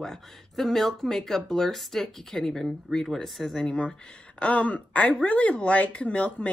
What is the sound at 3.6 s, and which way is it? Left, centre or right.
Speech, left.